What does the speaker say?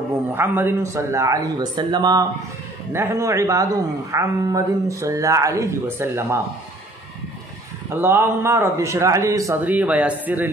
मुहम्मदिन सल्लल्लाहु अलैहि वसल्लम, नहनु इबादु मुहम्मदिन सल्लल्लाहु अलैहि वसल्लम। अल्लाहुम्मा रब्बि इश्रह ली सदरी व यस्सिर।